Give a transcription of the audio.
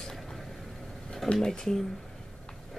On my team.